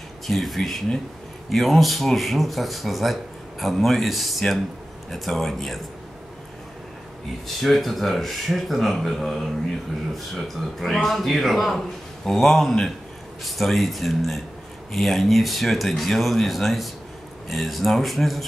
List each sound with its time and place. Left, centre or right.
0.3 s speech: centre
7.4 s a man's voice: centre